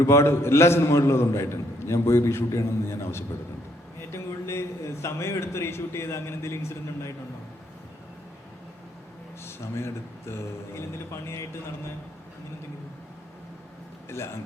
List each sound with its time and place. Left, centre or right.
0.0 s a man's voice: left
4.1 s a sound: left
5.0 s a man's voice: left
9.4 s a man's voice: left